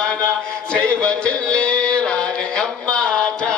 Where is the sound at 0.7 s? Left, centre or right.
Left.